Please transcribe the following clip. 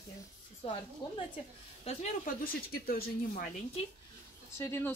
Аксессуар в комнате. Размер у подушечки тоже не маленький. В ширину.